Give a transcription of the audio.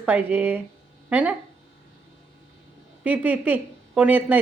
पाहिजे, है ना? P P P, कोण येत नाही.